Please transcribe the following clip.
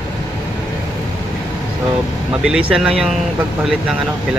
So mabilisan lang yung pagpalit ng ano,